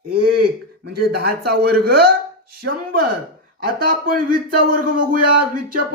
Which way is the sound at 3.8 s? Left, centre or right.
Right.